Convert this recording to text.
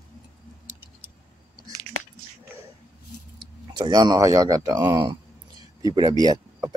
So y'all know how y'all got the people that be up.